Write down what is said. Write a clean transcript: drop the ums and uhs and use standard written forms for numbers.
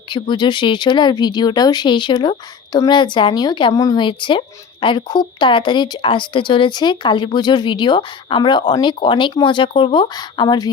লক্ষ্মী পুজো শেষ হলো আর ভিডিওটাও শেষ হলো। তোমরা জানিও কেমন হয়েছে। আর খুব তাড়াতাড়ি আসতে চলেছে কালী পুজোর ভিডিও। আমরা অনেক অনেক মজা করব। আমার।